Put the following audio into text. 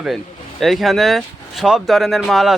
এইখানে সব ধরনের মাল।